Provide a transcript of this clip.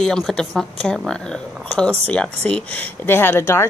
I'm put the front camera close so y'all can see. They had a dark.